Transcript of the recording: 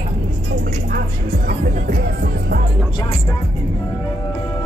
I mean, there's too many options. I'm finna pass on this body, I'm John Stockton.